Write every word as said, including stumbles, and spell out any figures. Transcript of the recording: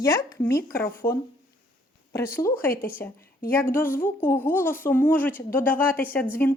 Як мікрофон. Прислухайтеся, як до звуку голосу можуть додаватися дзвінки.